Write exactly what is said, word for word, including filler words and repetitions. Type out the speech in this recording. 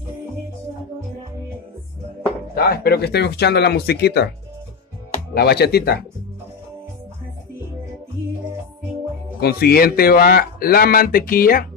¿Está? Espero que estén escuchando la musiquita, la bachatita. Consiguiente va la mantequilla.